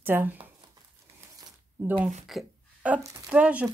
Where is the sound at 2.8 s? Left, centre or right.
Centre.